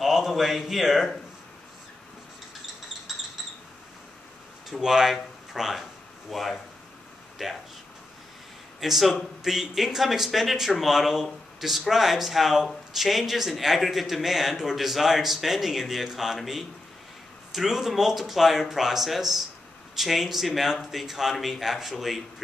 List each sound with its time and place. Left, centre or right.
0.0 s a man's voice: centre
4.6 s speech: centre
8.8 s speech: centre